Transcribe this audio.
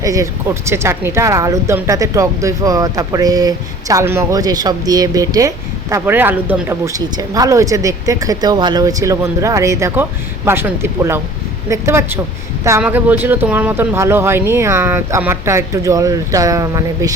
এই যে করছে চাটনিটা। আর আলুর দমটাতে টক দই, তারপরে চালমগজ এসব দিয়ে বেটে তারপরে আলুর দমটা বসিয়েছে। ভালো হয়েছে দেখতে, খেতেও ভালো হয়েছিল বন্ধুরা। আর এই দেখো বাসন্তী পোলাও দেখতে পাচ্ছ? তা আমাকে বলছিল তোমার মতন ভালো হয়নি, আমারটা একটু জলটা মানে বেশি।